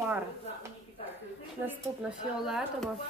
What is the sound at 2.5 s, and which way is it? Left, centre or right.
Speech, centre.